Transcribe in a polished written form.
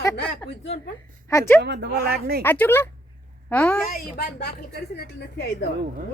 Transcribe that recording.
ના, પૂછજો ને પણ. સાચું? દવા લાગ નહીં. સાચું કલા? હા. ત્યાં ઈ બાન દાખલ કરી છે ને એટલે નથી આવી દવા.